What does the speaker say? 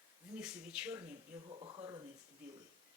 В місиві чорнім його охоронець білий.